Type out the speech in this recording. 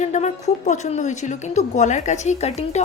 আমার খুব পছন্দ হয়েছিল, কিন্তু গলার কাছে এই কাটিংটা।